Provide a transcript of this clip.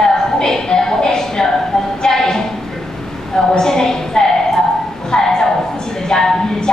湖北人，我也是，家也是湖北人，我现在也在武汉，在我父亲的家里，因为家。